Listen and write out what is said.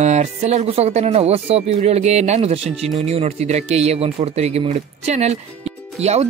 ಎಲ್ಲರಿಗೂ ಸ್ವಾಗತ ನನ್ನ ಹೊಸ ವಿಡಿಯೋಗೆ. ನಾನು ದರ್ಶನ್ ಚಿನ್ನು, ನೀವು ನೋಡ್ತಿದ್ದೀರಾ KA143 gaming channel. ಯಾವುದೇ.